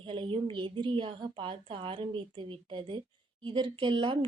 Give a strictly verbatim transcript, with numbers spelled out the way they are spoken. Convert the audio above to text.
களையும் எதிரியாக பார்க்க ஆரம்பித்துவிட்டது. இதற்கெல்லாம்.